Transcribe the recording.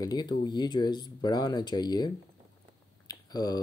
ठीक है, तो ये जो है बड़ा आना चाहिए।